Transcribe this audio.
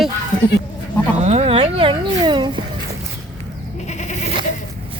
Ay.